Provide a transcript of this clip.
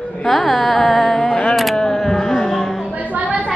Hi!